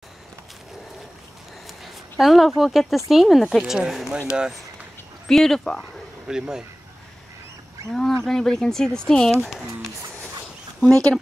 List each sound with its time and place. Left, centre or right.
1.7 s speech: centre
5.3 s speech: centre
5.8 s speech: centre
7.9 s speech: centre
10.9 s speech: centre